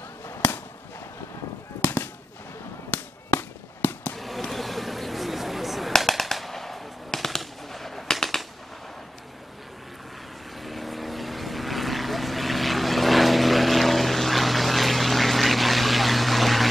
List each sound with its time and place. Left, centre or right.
3.3 s fireworks: left
4.2 s a sound: centre
10.6 s vehicle: centre